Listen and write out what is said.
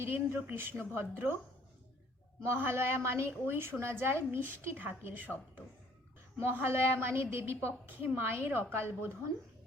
বীরেন্দ্র কৃষ্ণ ভদ্র। মহালয়া মানে ওই শোনা যায় মিষ্টি ঢাকের শব্দ। মহালয়া মানে দেবীপক্ষে মায়ের অকাল বোধন।